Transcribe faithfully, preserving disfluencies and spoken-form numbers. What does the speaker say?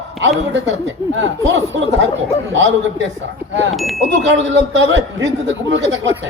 ಆಲೂಗಡ್ಡೆ ತರುತ್ತೆ. ಹಾ. ಸೊರ ಸೊರದ ಹಾಕು ಆಲೂಗಡ್ಡೆ ಸರ. ಹಾ. ಅದು ಕಾಣುದಿಲ್ಲ ಅಂತಾದ್ರೆ ಇಂಥದ್ದು ಕುಂಬಳಕಾಯಿ ತಕೊತ್ತೆ.